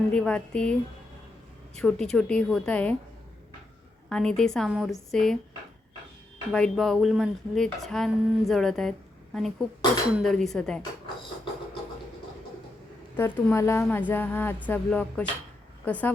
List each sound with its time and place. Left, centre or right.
0.1 s speech: centre
1.8 s speech: centre
4.1 s speech: centre
6.5 s speech: centre
13.1 s a sound: centre